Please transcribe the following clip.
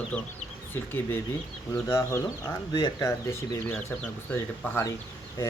Silky বেবিগুলো দেওয়া হলো। আর দুই একটা দেশি বেবি আছে, আপনারা বুঝতে পারছেন এটা পাহাড়ি।